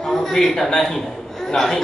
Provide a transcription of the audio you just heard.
बेटा नहीं नहीं नहीं।